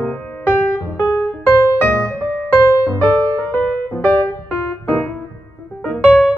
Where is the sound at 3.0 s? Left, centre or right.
Left.